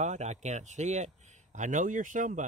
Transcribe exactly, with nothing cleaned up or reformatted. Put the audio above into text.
I can't see it. I know you're somebody.